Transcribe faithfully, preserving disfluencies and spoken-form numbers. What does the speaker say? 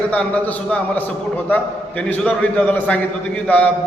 अण्णाचा सुद्धा आम्हाला सपोर्ट होता. त्यांनी सुद्धा रोहित दादाला सांगितलं होतं की दा.